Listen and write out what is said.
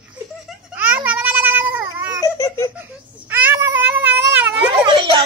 Ay,